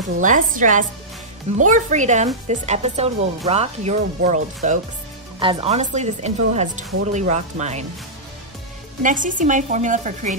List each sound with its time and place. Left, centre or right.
0.2 s speech: right
9.0 s speech: right